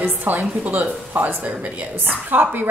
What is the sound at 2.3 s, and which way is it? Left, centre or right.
Speech, right.